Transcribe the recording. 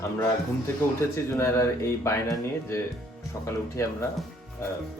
আমরা ঘুম থেকে উঠেছি জুনায়রার এই বায়না নিয়ে যে সকালে উঠে আমরা।